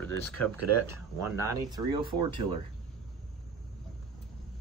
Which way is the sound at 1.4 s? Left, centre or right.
Centre.